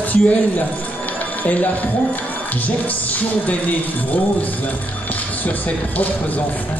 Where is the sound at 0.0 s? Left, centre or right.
Left.